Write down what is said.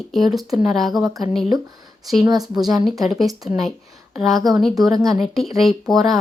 ఏడుస్తున్న రాఘవ కన్నీళ్లు శ్రీనివాస్ భుజాన్ని తడిపేస్తున్నాయి. రాఘవని దూరంగా నెట్టి రేయ్ పోరా.